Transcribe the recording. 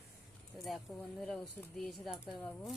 তো দেখো বন্ধুরা, ওষুধ দিয়েছে ডাক্তারবাবু।